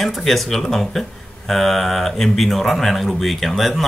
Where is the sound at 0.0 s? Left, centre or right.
Centre.